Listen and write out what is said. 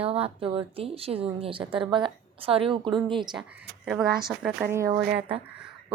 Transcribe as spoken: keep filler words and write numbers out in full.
वाफेवरती शिजवून घ्यायच्या. तर बघा, सॉरी, उकडून घ्यायच्या. तर बघा, अशा प्रकारे या वड्या आता.